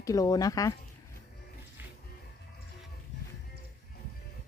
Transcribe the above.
กิโลนะคะ